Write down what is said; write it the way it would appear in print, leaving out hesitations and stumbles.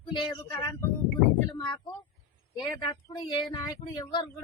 లేదు కరెంటు గురించి మాకు ఏ దత్తుడు ఏ నాయకుడు ఎవ్వరు కూడా.